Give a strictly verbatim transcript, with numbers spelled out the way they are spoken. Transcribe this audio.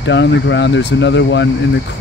Down on the ground, there's another one in the